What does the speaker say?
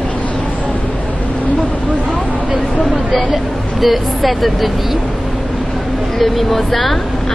Nous vous proposons des nouveaux modèles de sets de lit, le Mimosa.